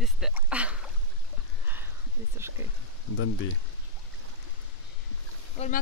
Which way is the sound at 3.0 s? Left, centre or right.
Left.